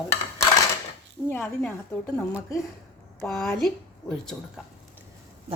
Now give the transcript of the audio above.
ഇനി അതിനകത്തോട്ട് നമുക്ക് പാല് ഒഴിച്ചു കൊടുക്കാം.